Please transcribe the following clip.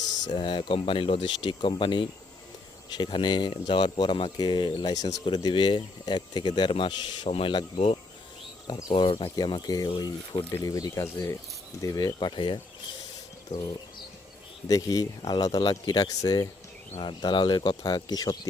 Company, logistic company, সেখানে যাওয়ার পর আমাকে লাইসেন্স করে দিবে। 1 থেকে 1.5 মাস সময় লাগবো, তারপর নাকি আমাকে ওই ফুড ডেলিভারি কাজে দেবে পাঠাইয়া। তো দেখি আল্লাহ তাআলা কি রাখছে আর দালালের কথা কি সত্যি।